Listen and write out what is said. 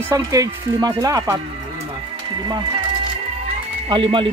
Isang cage, lima sila, apat? Lima. Lima. Ah, lima, lima.